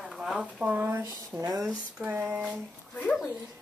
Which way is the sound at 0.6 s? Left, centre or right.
Right.